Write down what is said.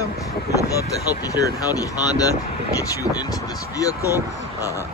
We would love to help you here at Howdy Honda and get you into this vehicle.